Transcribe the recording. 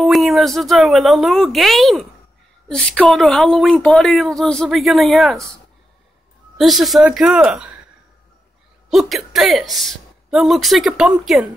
Halloween is with a little game. It's called the Halloween Party of the beginning. Yes. This is so cool. Look at this. That looks like a pumpkin.